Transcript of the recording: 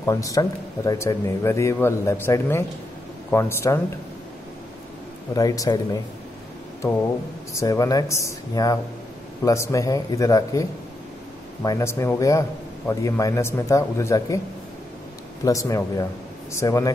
Constant right side में, variable left side में, constant right side में। तो 7x यहाँ प्लस में है, इधर आके माइनस में हो गया, और ये माइनस में था उधर जाके प्लस में हो गया। 7x।